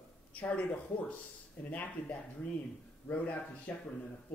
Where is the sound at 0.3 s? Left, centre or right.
Left.